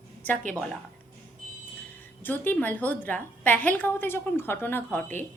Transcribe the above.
যাকে বলা হয়। জ্যোতি মালহোত্রা পেহেলগাঁওতে যখন ঘটনা ঘটে,